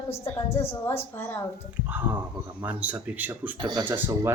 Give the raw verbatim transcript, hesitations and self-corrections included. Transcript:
पुस्तकांचा सहवास फार आवडतो. हां, बघा, माणसापेक्षा पुस्तकाचा संवाद.